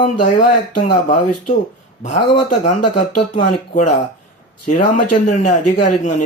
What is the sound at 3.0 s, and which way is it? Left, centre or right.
Speech, left.